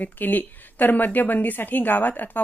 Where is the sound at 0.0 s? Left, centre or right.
Left.